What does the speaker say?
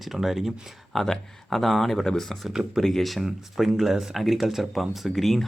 വെച്ചിട്ടുണ്ടായിരിക്കും. അതാണ് ഇവരുടെ business. Drip irrigation, sprinklers, agriculture pumps, green.